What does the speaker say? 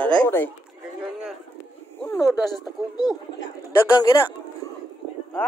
Uno day. Uno da sa takubo. Dagang kina.